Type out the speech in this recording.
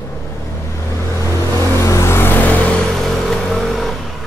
(no speech)